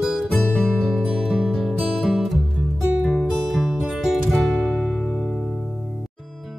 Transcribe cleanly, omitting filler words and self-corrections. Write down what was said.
(no speech)